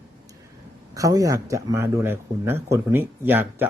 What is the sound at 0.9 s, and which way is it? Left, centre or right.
A man's voice, centre.